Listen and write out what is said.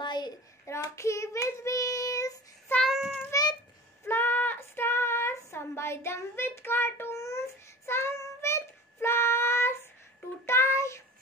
Buy Rakhi with bees, some with stars, some buy them with cartoons, some with flowers to tie.